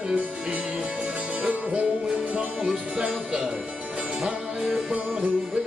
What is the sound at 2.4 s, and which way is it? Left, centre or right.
Music, right.